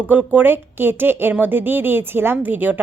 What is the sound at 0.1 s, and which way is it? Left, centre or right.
Speech, right.